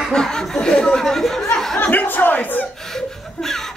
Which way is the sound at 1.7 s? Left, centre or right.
Left.